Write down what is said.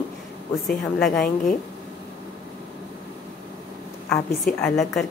उसे हम लगाएंगे। आप इसे अलग कर।